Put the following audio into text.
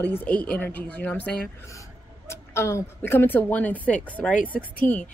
These 8 energies, you know what I'm saying? We come into 1 and 6, right? 16.